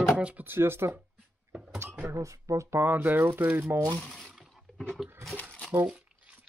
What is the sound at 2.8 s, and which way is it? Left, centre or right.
Speech, right.